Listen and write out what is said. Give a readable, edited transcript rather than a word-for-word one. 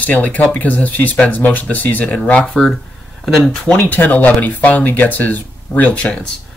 Stanley Cup because he spends most of the season in Rockford. And then 2010-11, he finally gets his real chance.